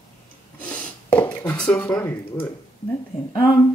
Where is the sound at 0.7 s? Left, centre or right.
Centre.